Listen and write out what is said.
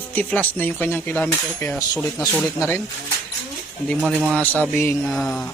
50 plus na yung kanyang kilometer, kaya sulit na sulit na rin. Hindi mo rin masabing.